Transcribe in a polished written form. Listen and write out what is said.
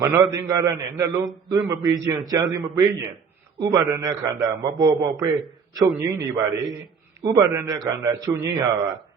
မနောသင်္ခါရနဲ့နှလုံးသွင်းမပေးခြင်းကြံစီမပေးရင်ဥပါဒနာခန္ဓာမပေါ်ပေါ်ပဲချုပ်ငြိမ်းနေပါတယ်။ဥပါဒနာခန္ဓာချုပ်ငြိမ်းဟာက